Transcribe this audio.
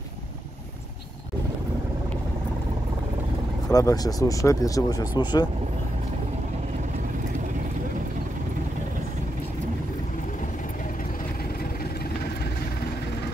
Chlebek się suszy, pieczywo się suszy.